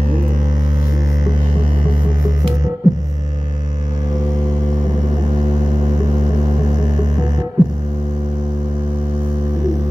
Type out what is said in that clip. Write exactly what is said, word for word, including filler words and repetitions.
(no speech)